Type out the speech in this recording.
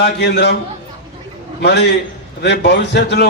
కేంద్రం మరి రేపు భవిష్యత్తులో.